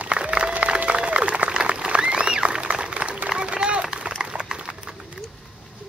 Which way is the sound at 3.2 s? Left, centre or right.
Right.